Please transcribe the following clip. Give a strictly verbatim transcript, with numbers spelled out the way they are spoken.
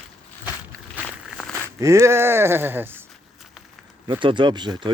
Jest! No to dobrze, to.